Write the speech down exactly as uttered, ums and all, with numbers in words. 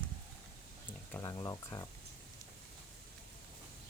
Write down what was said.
เนี่ยกำลังลอกคราบ